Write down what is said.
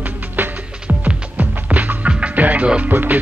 Gang up, but get.